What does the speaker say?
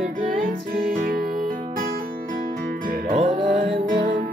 Liberty. That all I want.